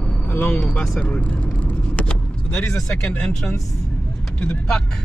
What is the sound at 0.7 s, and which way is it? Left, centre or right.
Vehicle, left.